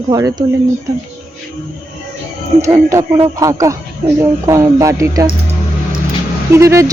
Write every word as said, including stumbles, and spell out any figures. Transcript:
ঘরে তুলে নিতাম। উঠোনটা পুরো ফাঁকা, ওই যে ওর বাটিটা ইঁদুরের।